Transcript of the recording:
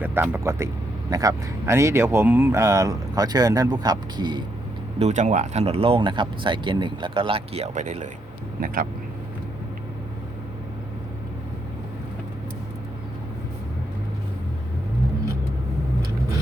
ตามปกตินะครับ อันนี้เดี๋ยวผม ขอเชิญท่านผู้ขับขี่ ดูจังหวะถนนโล่งนะครับ ใส่เกียร์หนึ่งแล้วก็ลากเกียร์ออกไปได้เลยนะครับ